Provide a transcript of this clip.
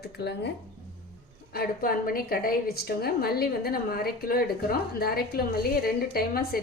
வறுத்துக்கலாங்க. அடுப்பு ஆன் பண்ணி கடாய் வச்சிட்டோங்க. மல்லி வந்து நம்ம 1/2 கிலோ எடுக்கிறோம். அந்த 1/2 கிலோ மல்லியை 2 டைமாக.